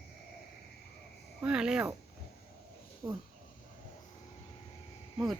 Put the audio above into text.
มาแล้ว โอ้ย มืด